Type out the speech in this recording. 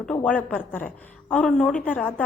ಒಳಗೆ ಬರ್ತಾರೆ. ಅವರು ನೋಡಿದ ರಾಧಾ.